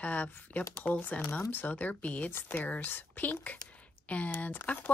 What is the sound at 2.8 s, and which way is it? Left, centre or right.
Speech, left.